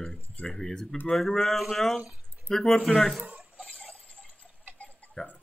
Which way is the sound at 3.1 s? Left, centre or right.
Right.